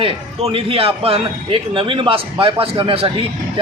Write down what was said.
तो निधी आपण एक नवीन बायपास करण्यासाठी.